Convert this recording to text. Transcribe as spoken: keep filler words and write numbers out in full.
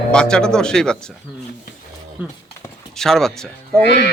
বাচ্চাটা তো সেই বাচ্চা, ষাঁড় বাচ্চা। তা উনি।